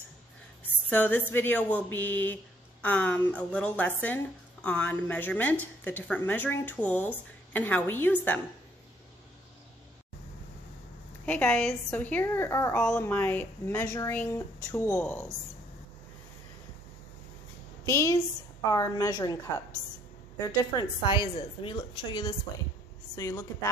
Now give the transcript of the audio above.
So this video will be a little lesson on measurement, the different measuring tools, and how we use them. Hey guys, so here are all of my measuring tools. These are measuring cups. They're different sizes. Let me show you this way. So you look at that.